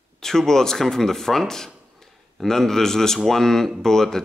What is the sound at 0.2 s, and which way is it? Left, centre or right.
Speech, centre.